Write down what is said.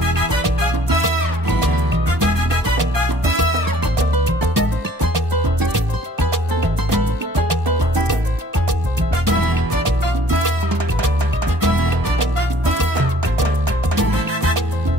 (no speech)